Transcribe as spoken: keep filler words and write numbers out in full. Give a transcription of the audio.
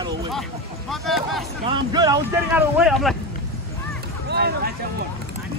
My bad, Pastor. No, I'm good. I was getting out of the way. I'm like.